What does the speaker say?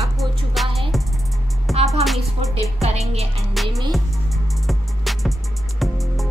हो चुका है। अब हम इसको डिप करेंगे अंडे में।